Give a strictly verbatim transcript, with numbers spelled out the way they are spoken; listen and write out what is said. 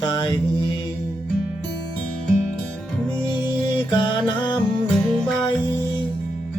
มีกาน้ำหนึ่งใบ